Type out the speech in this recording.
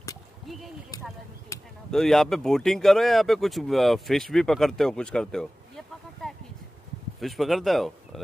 तो यहाँ पे बोटिंग करो या यहाँ पे कुछ फिश भी पकड़ते हो, कुछ करते हो? ये पकड़ता है फिश। फिश पकड़ता हो?